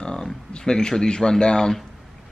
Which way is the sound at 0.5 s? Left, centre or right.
Centre.